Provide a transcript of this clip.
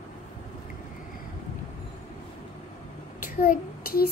20.